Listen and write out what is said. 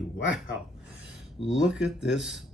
Wow, look at this.